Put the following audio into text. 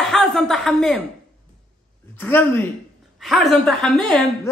حارسه نتاع حمام. تغني. حارسه نتاع حمام.